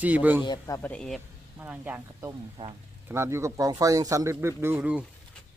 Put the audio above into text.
ซี่เบิง บ่ได้เอฟค่ะบ่ได้เอฟมาลังย่างข้าวต้มค่ะ ขนาดอยู่กับกองไฟยังสั่นดึบๆดูดู